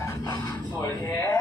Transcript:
สวยแท้